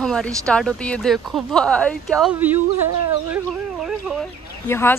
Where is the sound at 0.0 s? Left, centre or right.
Centre.